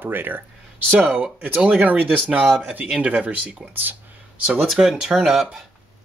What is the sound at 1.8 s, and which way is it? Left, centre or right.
Speech, right.